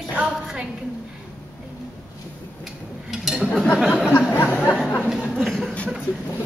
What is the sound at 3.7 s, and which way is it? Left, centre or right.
Speech, centre.